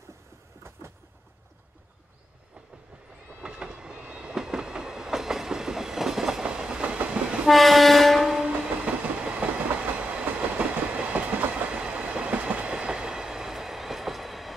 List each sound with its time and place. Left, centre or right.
3.3 s train: centre
7.4 s train: centre
8.8 s train: centre